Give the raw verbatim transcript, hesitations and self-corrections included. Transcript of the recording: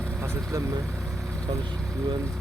Hasetlenme. Çalış, güven.